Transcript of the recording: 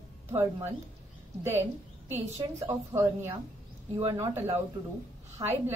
Third month. Then patients of hernia, you are not allowed to do. High blood.